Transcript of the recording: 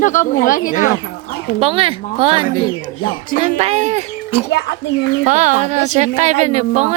Poob, phob, phob, saib qaij peb nws poob.